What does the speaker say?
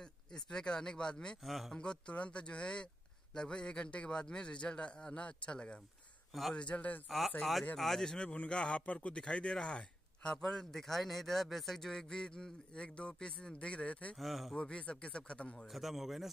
Spray कराने के बाद में हमको तुरंत जो है लगभग 1 घंटे के बाद में रिजल्ट आना अच्छा लगा। हमको रिजल्ट आज इसमें भुनगा हापर को दिखाई दे रहा है? हापर दिखाई नहीं दे रहा, बेशक जो एक दो पीस दिख रहे थे वो भी सबके सब खत्म हो गए ना।